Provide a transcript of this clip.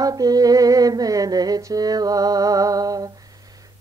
te mene čela.